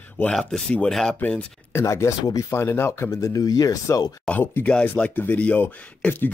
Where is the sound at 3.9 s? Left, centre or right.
Left.